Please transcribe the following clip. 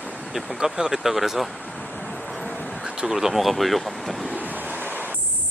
예쁜 카페가 있다 그래서 그쪽으로 넘어가 보려고 합니다.